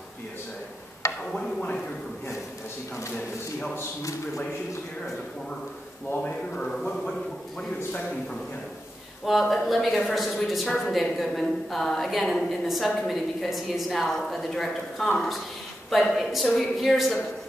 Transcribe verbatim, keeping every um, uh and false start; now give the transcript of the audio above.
B S A. Uh, what do you want to hear from him as he comes in? Does he help smooth relations here as a former lawmaker, or what, what, what are you expecting from him? Well, let me go first, as we just heard from David Goodman, uh, again, in, in the subcommittee, because he is now uh, the Director of Commerce. But so he, here's the,